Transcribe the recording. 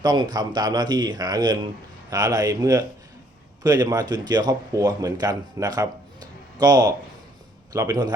ต้องทำตามหน้าที่หาเงินหาอะไร เพื่อจะมาจุนเจือครอบครัวเหมือนกันนะครับ ก็ เราเป็นคนไทย